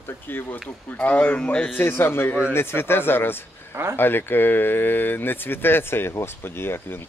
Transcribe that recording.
Такие вот А цей самий не цвіте зараз? А? Алік, не цвіте цей, господі, як він?